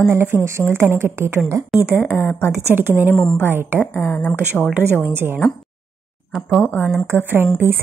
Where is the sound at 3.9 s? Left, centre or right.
Left.